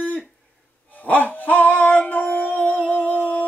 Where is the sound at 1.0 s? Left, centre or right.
Left.